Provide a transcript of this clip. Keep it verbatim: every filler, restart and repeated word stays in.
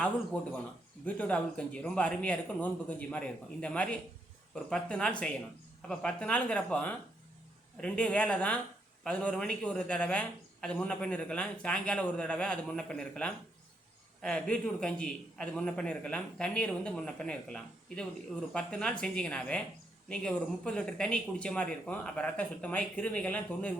அவல் போட்டுக்கணும். பீட்ரூட் அவல் கஞ்சி ரொம்ப அருமையாக இருக்கும், நோன்பு கஞ்சி மாதிரி இருக்கும். இந்த மாதிரி ஒரு பத்து நாள் செய்யணும். அப்போ பத்து நாளுங்கிறப்போ ரெண்டே வேளை தான். பதினோரு மணிக்கு ஒரு தடவை, அது முன்ன பின்ன இருக்கலாம். சாயங்காலம் ஒரு தடவை, அது முன்ன பின்ன இருக்கலாம். பீட்ரூட் கஞ்சி அது முன்ன பின்ன இருக்கலாம். தண்ணீர் வந்து முன்ன பின்ன இருக்கலாம். இது ஒரு பத்து நாள் செஞ்சிங்கனாவே நீங்கள் ஒரு முப்பது லிட்டர் தண்ணி குடித்த மாதிரி இருக்கும். அப்போ ரத்தம் சுத்தமாகி கிருமிகள்லாம் தொண்ணூறு.